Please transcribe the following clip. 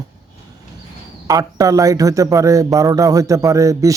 8টা light হতে পারে, 12টা হতে পারে, 20।